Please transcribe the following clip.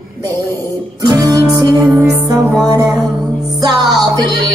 Maybe to someone else I'll be.